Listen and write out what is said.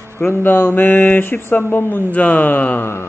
그런 다음에 13번 문장.